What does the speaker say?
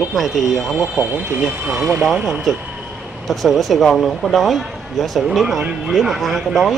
Lúc này thì không có khổ anh chị nha, không có đói đâu anh chị. Thật sự ở Sài Gòn là không có đói. Giả sử nếu mà ai có đói.